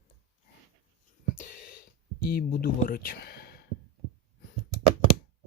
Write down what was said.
І буду варити.